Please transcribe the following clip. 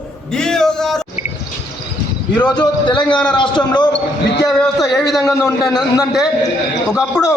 DO గారు. ఈరోజు తెలంగాణ రాష్ట్రంలో విద్యా వ్యవస్థ ఏ విధంగా ఉందంటే, ఒకప్పుడు.